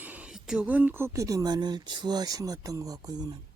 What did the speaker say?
이쪽은 코끼리 마늘 주아 심었던 것 같고, 이거는.